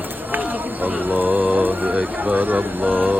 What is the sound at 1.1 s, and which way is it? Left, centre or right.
Speech, right.